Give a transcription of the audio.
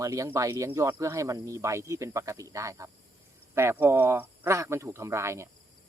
มาเลี้ยงใบเลี้ยงยอดเพื่อให้มันมีใบที่เป็นปกติได้ครับ แต่พอรากมันถูกทำลายเนี่ย